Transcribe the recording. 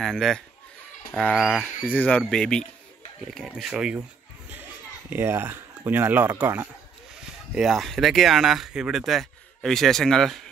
And this is our baby. Like I show you. Yeah, കുഞ്ഞ് നല്ല ഉറക്കമാണ്. യാ, ഇതൊക്കെയാണ് ഇവിടുത്തെ വിശേഷങ്ങൾ.